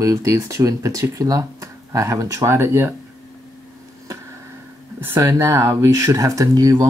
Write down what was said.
Move these two in particular. I haven't tried it yet. So now we should have the new